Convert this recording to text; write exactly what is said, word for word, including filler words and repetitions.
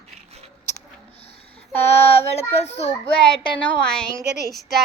അവൾക്ക് സുബു ഏട്ടനെ ഭയങ്കര ഇഷ്ടമാണ്.